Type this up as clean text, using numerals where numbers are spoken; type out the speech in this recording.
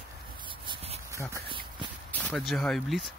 Так, поджигаю блиц.